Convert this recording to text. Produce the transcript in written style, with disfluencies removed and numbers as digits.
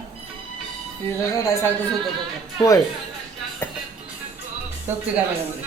तिला रडायसारखंच होत होतं. होय. तर ते गाणं.